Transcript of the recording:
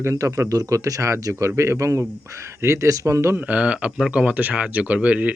কিন্তু আপনার দূর করতে সাহায্য করবে এবং হৃদস্পন্দন আপনার কমাতে সাহায্য করবে।